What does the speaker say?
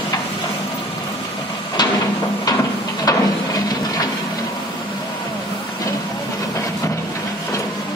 (no speech)